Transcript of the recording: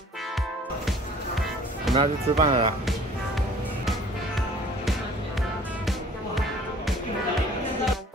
我们要去吃饭了啦。